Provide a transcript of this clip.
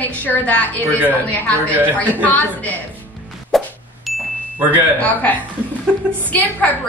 Make sure that it is only a half inch. Are you positive? We're good. Okay. Skin preparation.